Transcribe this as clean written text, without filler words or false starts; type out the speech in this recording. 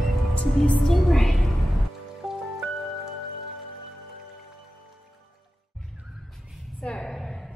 To be a stingray. So,